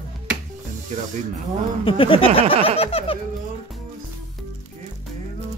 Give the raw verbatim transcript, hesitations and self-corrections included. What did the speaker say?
Ya no quiero abrir nada. No mames, salió el Orcus. ¿Qué pedo?